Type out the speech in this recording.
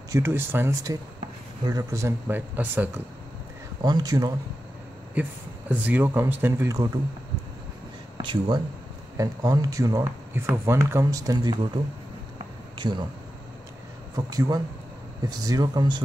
Q2 is final state, will represent by a circle. On Q0, if a 0 comes, then we'll go to Q1, and on Q0, if a 1 comes, then we go to Q0. For Q1, if 0 comes,